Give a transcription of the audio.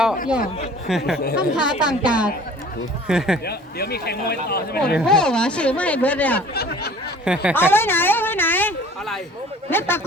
โย่ ทำท่าตั้งการ์ด เดี๋ยวมีแข่งมวยต่อใช่ไหม โอ้โหวะ ซื้อมาให้เบิดแล้ว เอาไว้ไหน ไว้ไหน อะไร เม็ดตะ